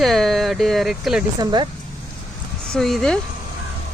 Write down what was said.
Red colour December. So இது.